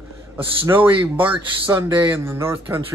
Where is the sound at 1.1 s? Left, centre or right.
Centre.